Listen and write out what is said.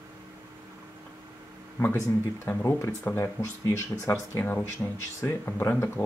Магазин VIPTime.ru представляет мужские швейцарские наручные часы от бренда.